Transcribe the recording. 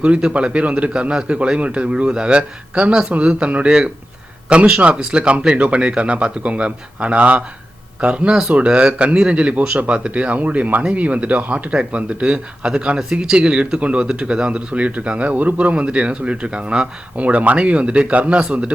குறித்து பல பேர் வந்துட்டு கருணாஸ்க்கு கொலை மிரட்டல் விழுவதாக கருணாஸ் வந்து தன்னுடைய கமிஷனர் ஆஃபீஸில் கம்ப்ளைண்ட்டோ பண்ணியிருக்காருன்னா பார்த்துக்கோங்க. ஆனால் கருணாஸோட கண்ணீரஞ்சலி போஸ்டரை பார்த்துட்டு அவங்களுடைய மனைவி வந்துட்டு ஹார்ட் அட்டாக் வந்துட்டு அதுக்கான சிகிச்சைகள் எடுத்துக்கொண்டு வந்துட்டு இருக்கதா வந்துட்டு சொல்லிட்டு இருக்காங்க. ஒரு புறம் வந்துட்டு என்ன சொல்லிட்டு இருக்காங்கன்னா, அவங்களோட மனைவி வந்துட்டு கருணாஸ் வந்துட்டு